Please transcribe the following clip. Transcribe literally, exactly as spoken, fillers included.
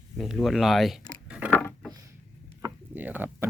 นี่ลวดลาย เนี่ยครับ